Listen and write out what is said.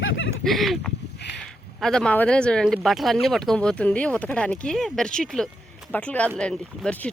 అదే మా వదిన చూడండి, బట్టలు అన్నీ పట్టుకొని పోతుంది ఉతకడానికి. బెడ్షీట్లు, బట్టలు కాదులేండి, బెడ్షీట్లు.